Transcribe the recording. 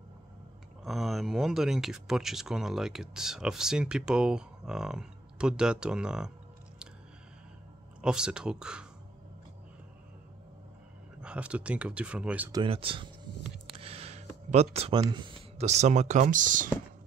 I'm wondering if perch is gonna like it. I've seen people put that on a offset hook. I have to think of different ways of doing it. But when the summer comes,